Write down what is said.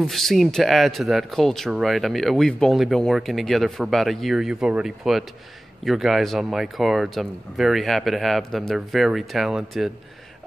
Seemed to add to that culture, right? I mean, we've only been working together for about a year. You've already put your guys on my cards. I'm very happy to have them. They're very talented.